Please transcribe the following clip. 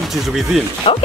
It is within.